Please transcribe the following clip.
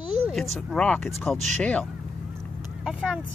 It's a rock. It's called shale. I found.